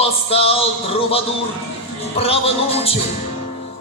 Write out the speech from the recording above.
Стал трубадур правнучий.